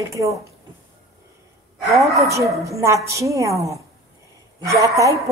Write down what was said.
Aqui, ó. Ponto de natinha, ó. Já tá em